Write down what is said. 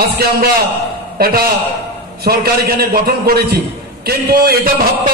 আজকে আমরা একটা সরকার এখানে গঠন করেছি, কিন্তু এটা ভাবতে